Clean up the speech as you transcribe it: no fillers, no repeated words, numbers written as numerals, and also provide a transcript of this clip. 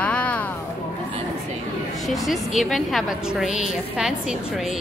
Wow. She just even have a tray, a fancy tray.